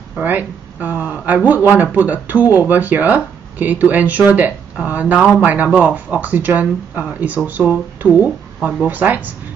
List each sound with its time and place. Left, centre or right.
0.2 s speech: right